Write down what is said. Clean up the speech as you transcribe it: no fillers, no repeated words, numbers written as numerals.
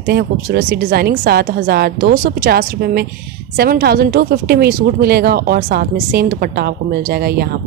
हैं खूबसूरत सी डिज़ाइनिंग 7250 रुपये में, 7250 में ये सूट मिलेगा और साथ में सेम दुपट्टा आपको मिल जाएगा यहाँ।